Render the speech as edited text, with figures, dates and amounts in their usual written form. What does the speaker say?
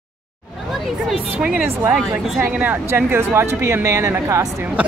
Look, he's swinging his legs like he's hanging out. Jen goes, watch it be a man in a costume.